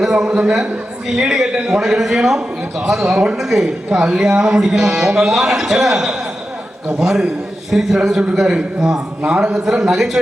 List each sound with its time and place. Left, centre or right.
0.0 s a man's voice: centre
3.8 s a man's voice: centre
9.6 s a man's voice: centre